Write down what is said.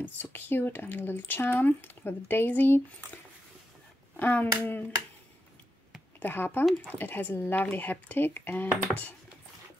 It's so cute, and a little charm with a daisy. The Harper, it has a lovely haptic and